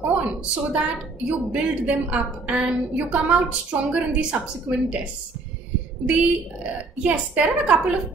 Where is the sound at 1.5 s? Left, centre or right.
Centre.